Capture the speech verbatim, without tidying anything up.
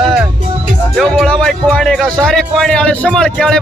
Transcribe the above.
यो बोला भाई कुआने का, सारे कुआने वाले संभाल के वाले।